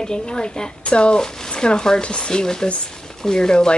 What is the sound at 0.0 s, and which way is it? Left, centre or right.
A woman's voice, left.